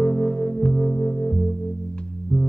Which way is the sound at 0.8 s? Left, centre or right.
Left.